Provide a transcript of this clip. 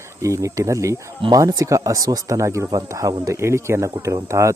ಈ ನಿಟ್ಟಿನಲ್ಲಿ ಮಾನಸಿಕ ಅಸ್ವಸ್ಥನಾಗಿರುವಂತಹ ಒಂದು ಹೇಳಿಕೆಯನ್ನು ಕೊಟ್ಟಿರುವಂತಹ.